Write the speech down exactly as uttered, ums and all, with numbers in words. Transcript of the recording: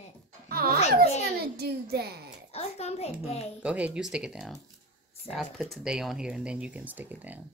Oh, I was gonna do that. I was gonna put Mm-hmm. day. Go ahead, you stick it down. So. I'll put today on here and then you can stick it down.